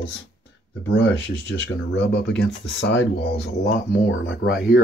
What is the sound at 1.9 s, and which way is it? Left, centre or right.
Speech, left.